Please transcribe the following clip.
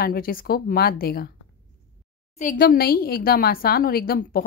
Sandwiches को मात देगा। एकदम नई, एकदम आसान और एकदम बहुत।